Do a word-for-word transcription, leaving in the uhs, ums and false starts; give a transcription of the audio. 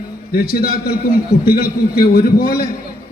രക്ഷിതാക്കൾക്കും കുട്ടികൾക്കുമൊക്കെ ഒരുപോലെ.